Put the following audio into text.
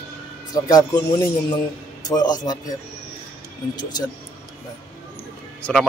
សម្រាប់ការប្រកួតមួយនេះខ្ញុំនឹងធ្វើអស់សមត្ថភាពនិងជក់ចិត្តបាទ។ សម្រាប់។